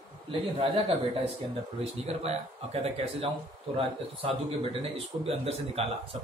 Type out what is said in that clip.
लेकिन राजा का बेटा इसके अंदर प्रवेश नहीं कर पाया। अब कहता कैसे जाऊं, तो साधु के बेटे ने इसको भी अंदर से निकाला सब।